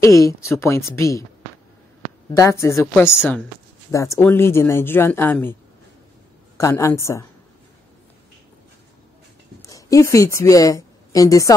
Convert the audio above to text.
A to point B? That is a question that only the Nigerian Army can answer. If it were in the